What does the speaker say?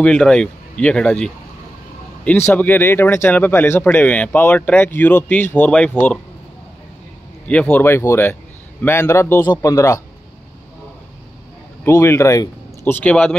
Wheel drive ये खड़ा जी। इन सब के रेट अपने चैनल पर पहले से पड़े हुए हैं। Power track euro 30 4x4, ये 4x4 है। Mahindra 215 2 wheel drive. उसके बाद में।